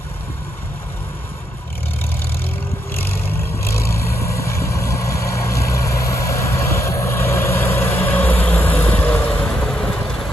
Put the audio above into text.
(no speech)